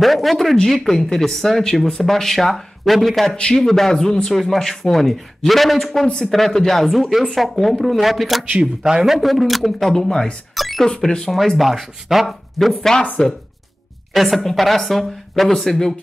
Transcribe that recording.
Bom, outra dica interessante é você baixar o aplicativo da Azul no seu smartphone. Geralmente, quando se trata de Azul, eu só compro no aplicativo, tá? Eu não compro no computador mais, porque os preços são mais baixos, tá? Então faça essa comparação para você ver o que